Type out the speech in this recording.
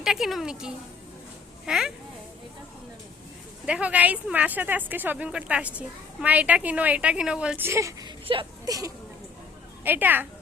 এটা কিনুম নাকি? হ্যাঁ, দেখো গাইস, মার সাথে আজকে শপিং করতে আসছি। মা এটা কিনো এটা কিনো বলছে, সত্যি এটা।